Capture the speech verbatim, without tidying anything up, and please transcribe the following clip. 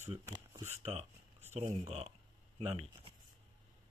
ロックスター、ストロンガー、ナミ。